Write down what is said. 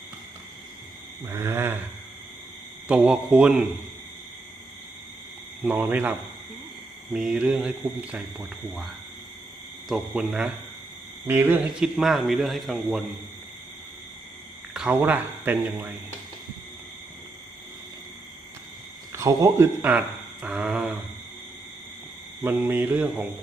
ตัวคุณ นอนไม่หลับ มีเรื่องให้กลุ้มใจปวดหัว ตัวคุณนะ มีเรื่องให้คิดมาก มีเรื่องให้กังวล เขาล่ะเป็นอย่างไร เขาก็อึดอัด มันมีเรื่องของ